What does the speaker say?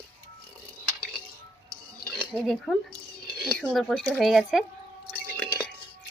এই দেখুন কি সুন্দর পরিষ্কার হয়ে গেছে।